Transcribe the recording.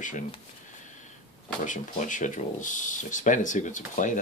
Russian point schedules. Expanded sequence of play.